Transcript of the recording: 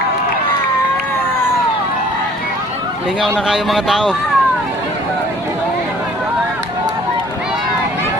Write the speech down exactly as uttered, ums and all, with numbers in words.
Lingaw na kayo mga tao.